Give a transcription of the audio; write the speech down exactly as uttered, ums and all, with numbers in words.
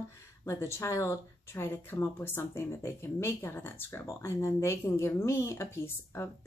Let the child try to come up with something that they can make out of that scribble, and then they can give me a piece of